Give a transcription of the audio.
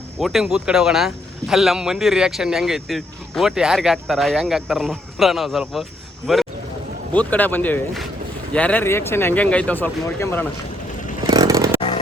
Voting booth ಕಡೆ ಹೋಗೋಣ. ಅಲ್ಲಿ ನಮ್ಮ ಮಂದಿ ರಿಯಾಕ್ಷನ್ ಹೆಂಗೈತಿ, ಓಟ್ ಯಾರಿಗೆ ಹಾಕ್ತಾರ, ಹೆಂಗೆ ಹಾಕ್ತಾರ ನೋಡೋಣ ಸ್ವಲ್ಪ ಬರ್ರಿ. ಬೂತ್ ಕಡೆ ಬಂದೀವಿ. ಯಾರ್ಯಾರ ರಿಯಾಕ್ಷನ್ ಹೆಂಗೆ ಹೆಂಗೆ ಐತೆ ಸ್ವಲ್ಪ ನೋಡ್ಕೊಂಬರೋಣ.